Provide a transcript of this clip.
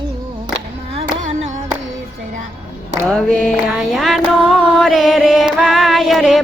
ઉંમરમાં વન વિસરા. હવે અહીંયા નો રે રેવાય રે.